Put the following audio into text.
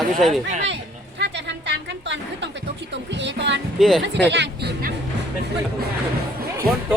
อยู่ไสนี่ ไม่ ถ้าจะทำตามขั้นตอนคือต้องไปตกขี้ตมคือเอก่อน พี่ มันสิได้ล้างตีนนะ คนต